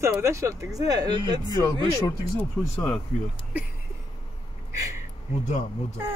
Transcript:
და შორტიკზე? კი, რა, მე შორტიკზე უფრო ისა რა ქვია. მოდა, მოდა.